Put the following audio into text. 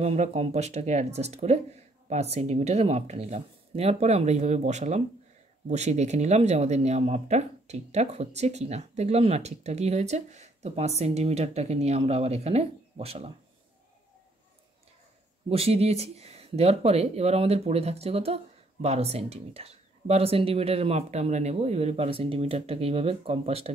আমরা কম্পাসটাকে অ্যাডজাস্ট করে 5 সেন্টিমিটারের মাপটা নিলাম। নেওয়ার পরে আমরা এইভাবে বসালাম, বসিয়ে দেখে নিলাম যে আমাদের নেওয়া মাপটা ঠিকঠাক হচ্ছে কি না। দেখলাম না, ঠিকঠাকই হয়েছে। তো 5 সেন্টিমিটারটাকে নিয়ে আমরা আবার এখানে বসালাম, বসিয়ে দিয়েছি। দেওয়ার পরে এবার আমাদের পড়ে থাকছে কত? 12 সেন্টিমিটার। 12 সেন্টিমিটারের মাপটা আমরা নেব। এবারে 12 সেন্টিমিটারটাকে এইভাবে কম্পাসটাকে